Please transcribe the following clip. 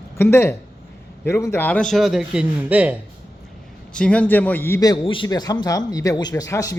근데 여러분들 알으셔야 될 게 있는데, 지금 현재 뭐 250에 33, 250에 40.